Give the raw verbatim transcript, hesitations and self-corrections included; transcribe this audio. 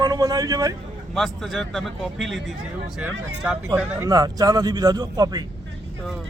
બનાવ્યું છે ભાઈ. મસ્ત છે. તમે કોફી લીધી છે એવું છે એમ ને? ચા પીતા નહીં? ના, ચા નથી પીધા, જો કોફી. તો.